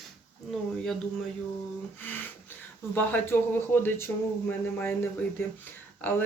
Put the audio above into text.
Ну, я думаю, в багатьох виходить, чому в мене має не вийти. Але